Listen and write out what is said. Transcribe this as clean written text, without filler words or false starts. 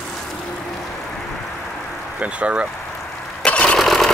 Go ahead and start her up.